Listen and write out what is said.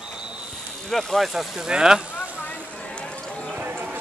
Überkreuz hast du gesehen? Ja.